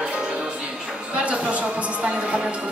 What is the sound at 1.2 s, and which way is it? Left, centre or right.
Music, right.